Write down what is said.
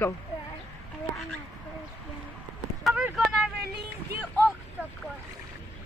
Go. Now we're gonna release the octopus.